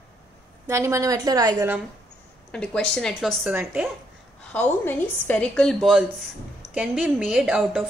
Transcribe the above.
దాన్ని మనం ఎట్లా రాయగలం అంటే, క్వశ్చన్ ఎట్లా వస్తుందంటే, how many spherical balls can be made out of